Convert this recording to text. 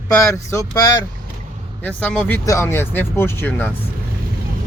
Super, super. Niesamowity on jest, nie wpuścił nas.